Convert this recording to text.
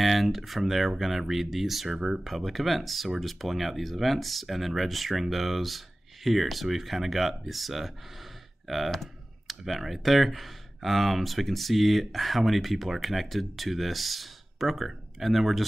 And from there, we're going to read the server public events. So we're just pulling out these events and then registering those here. So we've kind of got this event right there. So we can see how many people are connected to this broker. And then we're just